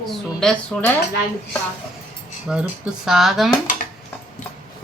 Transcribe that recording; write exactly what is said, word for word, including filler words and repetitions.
சுட சுட பருப்பு சாதம்.